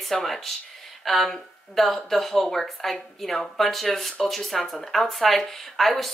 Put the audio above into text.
So much. The whole works. I, you know, bunch of ultrasounds on the outside. I was